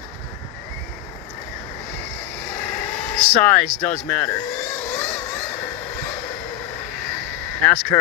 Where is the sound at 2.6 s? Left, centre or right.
Centre.